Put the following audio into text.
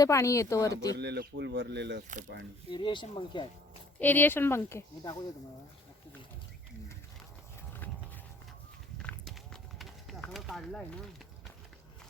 पाणी येतं वरती. भरलेलं, फुल भरलेलं असतं पाणी. एरिएशन पंखे आहे. एरिएशन पंखे. मी दाखवतो तुम्हाला, दाखवतो तुम्हाला. सगळं काढलं आहे ना.